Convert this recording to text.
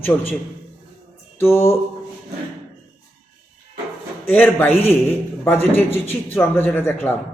চলছে। তো এর বাইরে বাজেটের যে চিত্র আমরা যেটা দেখলাম।